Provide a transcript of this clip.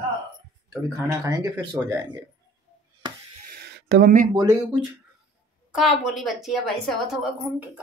तो अभी खाना खाएंगे, फिर सो जाएंगे। तो मम्मी बोलेगी कुछ? का बोली बच्ची, अब ऐसे होत हुआ घूम के।